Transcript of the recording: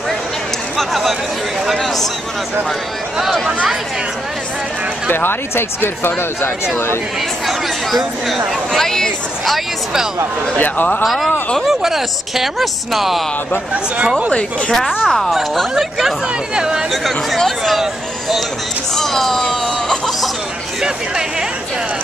What have I been doing? How do you see what I've been doing? Oh, Behati takes good photos, actually. I use film. Yeah. Oh, what a camera snob! Holy cow! Look how cute you are. All of these. Oh. So cute. My hands up.